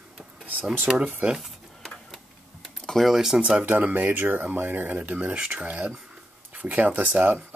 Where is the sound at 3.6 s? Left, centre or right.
Right.